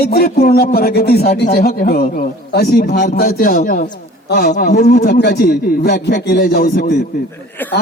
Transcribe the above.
मैत्रीपूर्ण प्रगतीसाठीचे हक्क अशी भारताच्या मूलभूत हक्काची व्याख्या केली जाऊ शकते.